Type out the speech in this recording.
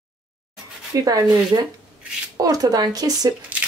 Biberleri de ortadan kesip.